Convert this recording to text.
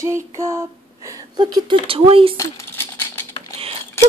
Jacob, look at the toys.